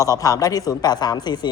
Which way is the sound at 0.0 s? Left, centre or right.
Centre.